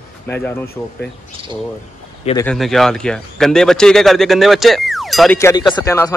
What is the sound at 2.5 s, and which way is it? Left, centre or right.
Speech, centre.